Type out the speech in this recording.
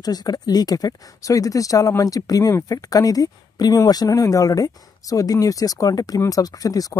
వచ్చేసి ఇక్కడ leak effect. So ఇది వచ్చేసి చాలా మంచి ప్రీమియం ఎఫెక్ట్, కానీ ఇది ప్రీమియం వర్షన్లోనే ఉంది ఆల్రెడీ. సో దీన్ని యూస్ చేసుకోవాలంటే ప్రీమియం సబ్స్క్రిప్షన్ తీసుకోవాలి.